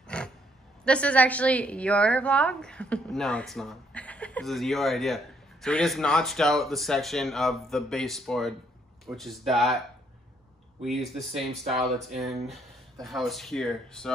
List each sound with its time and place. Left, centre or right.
0.0 s gasp: centre
0.8 s a woman's voice: centre
10.8 s a woman's voice: centre